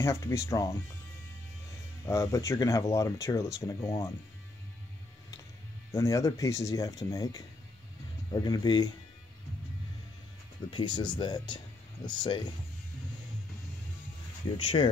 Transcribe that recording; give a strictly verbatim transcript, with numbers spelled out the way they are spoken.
Have to be strong, uh, but you're gonna have a lot of material that's gonna go on. Then the other pieces you have to make are gonna be the pieces that, let's say, your chair.